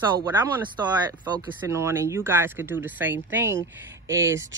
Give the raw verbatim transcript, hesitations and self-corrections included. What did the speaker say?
So what I'm gonna start focusing on, and you guys could do the same thing, is